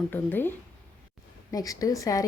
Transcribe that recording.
ఉంటుంది. నెక్స్ట్ శారీ.